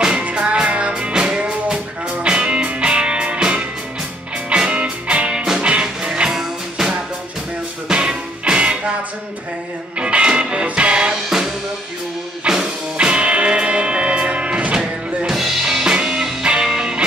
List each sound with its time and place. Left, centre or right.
0.2 s music: right
9.9 s music: right
11.2 s music: centre